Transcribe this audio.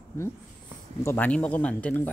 응? 이거 많이 먹으면 안 되는 거.